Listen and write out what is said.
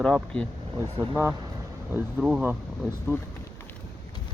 Крапки, ось одна, ось друга, ось тут.